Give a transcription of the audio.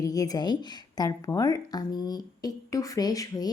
বেরিয়ে যাই। তারপর আমি একটু ফ্রেশ হয়ে।